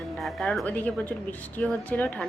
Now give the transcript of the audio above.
কারণ ওদিকে প্রচুর বৃষ্টিও হচ্ছিল, ঠান্ডা।